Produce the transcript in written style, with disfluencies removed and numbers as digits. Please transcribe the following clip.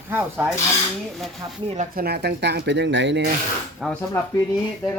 ข้าวสายพันธุ์นี้นะครับ มีลักษณะต่างๆ เป็นยังไงเนี่ยเอาสำหรับปีนี้ได้